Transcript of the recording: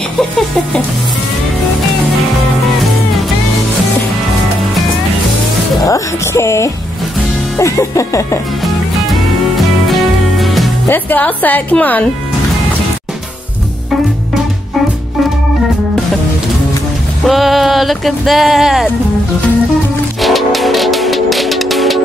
Okay. Let's go outside. Come on. Whoa, look at that.